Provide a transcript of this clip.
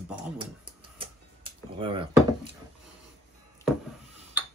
Baldwin. Oh, yeah.